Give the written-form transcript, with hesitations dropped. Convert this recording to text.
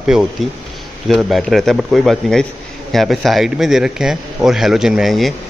पे होती तो ज़्यादा बेटर रहता है, बट कोई बात नहीं गाइस। यहाँ पे साइड में दे रखे हैं और हेलोजन में है ये।